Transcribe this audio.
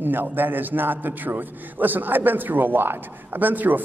No, that is not the truth. Listen, I've been through a lot. I've been through a